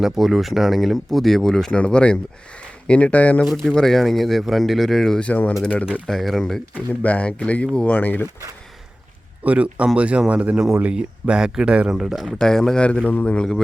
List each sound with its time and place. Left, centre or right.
0.0 s a man's voice: centre; by 3.4 s left
3.6 s speech: centre
5.2 s a man's voice: left
6.1 s speech: centre
7.0 s a man's voice: left
9.4 s speech: right; by 12.4 s centre
12.4 s a man's voice: centre